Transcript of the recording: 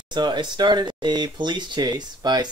So I started a police chase by